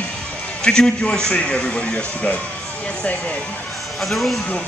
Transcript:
Did you enjoy seeing everybody yesterday? Yes, I did. And they're all your